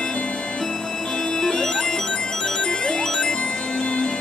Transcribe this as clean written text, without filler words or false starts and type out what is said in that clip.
(no speech)